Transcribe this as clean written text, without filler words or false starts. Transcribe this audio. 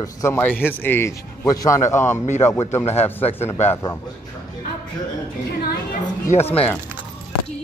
If somebody his age was trying to meet up with them to have sex in the bathroom. Can I ask you? Yes, ma'am.